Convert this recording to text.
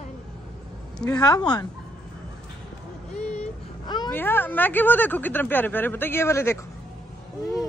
You have one? मैं कि वो देखो कितने प्यारे प्यारे, पता है ये वाले देखो।